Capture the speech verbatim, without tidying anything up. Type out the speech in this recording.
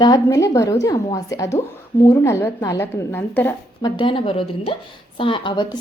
ಅದಾದಮೇಲೆ ಬರೋದೇ ಅಮಾವಾಸ್ಯೆ. ಅದು ಮೂರು ನಲ್ವತ್ನಾಲ್ಕು ನಂತರ ಮಧ್ಯಾಹ್ನ ಬರೋದ್ರಿಂದ ಸಹ ಅವತ್ತು.